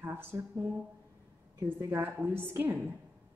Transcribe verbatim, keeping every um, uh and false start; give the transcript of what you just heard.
Half circle, because they got loose skin.